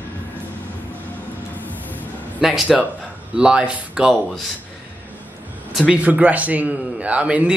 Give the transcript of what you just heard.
Next up, life goals. To be progressing, I mean,